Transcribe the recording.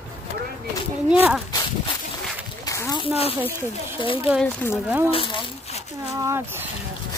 And yeah, I don't know if I should show you guys my grandma or not.